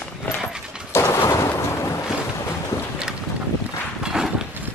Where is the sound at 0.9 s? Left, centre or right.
Left.